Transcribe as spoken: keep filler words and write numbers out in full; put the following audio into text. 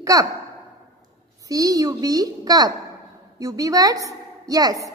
Cub. C U B cub. U B words? Yes.